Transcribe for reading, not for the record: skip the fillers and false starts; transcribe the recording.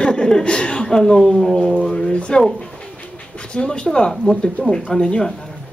それを普通の人が持ってってもお金にはならない。